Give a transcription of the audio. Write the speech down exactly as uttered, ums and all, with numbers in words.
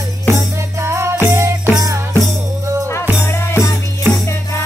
અટકાવે કાનુડો. આગળ આવી અટકાવે.